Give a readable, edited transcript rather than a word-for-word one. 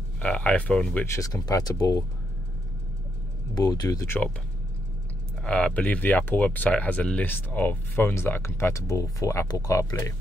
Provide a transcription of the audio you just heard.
iPhone which is compatible will do the job. I believe the Apple website has a list of phones that are compatible for Apple CarPlay.